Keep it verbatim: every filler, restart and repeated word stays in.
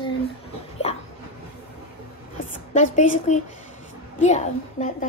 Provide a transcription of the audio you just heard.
And yeah, that's, that's basically, yeah, that, that.